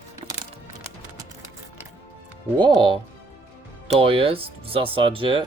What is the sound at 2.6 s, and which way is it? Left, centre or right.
Speech, centre.